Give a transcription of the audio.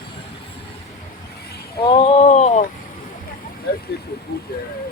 Oh. Let's take a good.